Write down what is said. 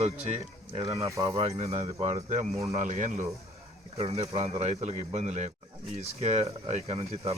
వచ్చి ఏదన్నా పాపాగ్ని నది పాడితే 3-4 ఏళ్ళు ఇక్కడ ఉండే ప్రాంత రైతులకు ఇబ్బంది లేకుండా ఈ ఇసుకే ఇక్కడ నుంచి.